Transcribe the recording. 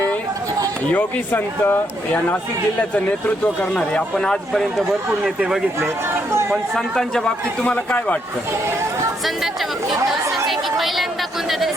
योगी संत या नाशिक जिल्ह्याचं नेतृत्व करणारे, आपण आजपर्यंत भरपूर नेते बघितले, पण संतांच्या बाबतीत तुम्हाला काय वाटतं? संतांच्या बाबतीत असंच आहे की पहिल्यांदा कोणत्या तरी.